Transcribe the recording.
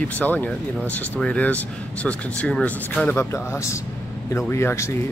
Keep selling it. You know, it's just the way it is. So as consumers, it's kind of up to us. You know, we actually